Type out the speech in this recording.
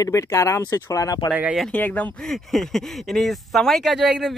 बैठ के आराम से छुड़ाना पड़ेगा, यानी एकदम यानी समय का जो एकदम।